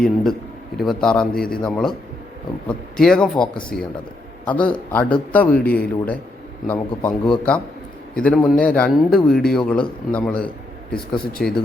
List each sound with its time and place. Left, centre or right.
0.0 s a man's voice: centre
3.0 s a man's voice: centre
3.7 s speech: left
4.4 s a man's voice: centre